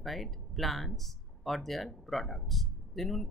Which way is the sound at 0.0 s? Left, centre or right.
Centre.